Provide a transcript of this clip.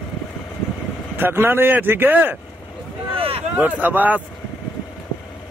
थकना नहीं है, ठीक है? गुड, शाबाश।